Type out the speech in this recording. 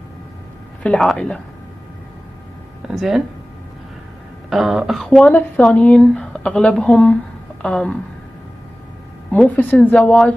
في العائلة. زين، إخوانه الثانيين أغلبهم مو في سن زواج.